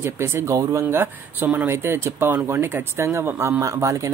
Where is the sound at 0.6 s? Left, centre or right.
Right.